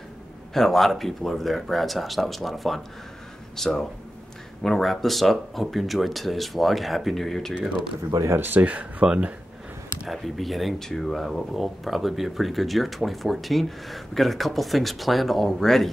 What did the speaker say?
Had a lot of people over there at Brad's house. That was a lot of fun. So I'm going to wrap this up. Hope you enjoyed today's vlog. Happy New Year to you. Hope everybody had a safe, fun, happy beginning to what will probably be a pretty good year, 2014. We got a couple things planned already.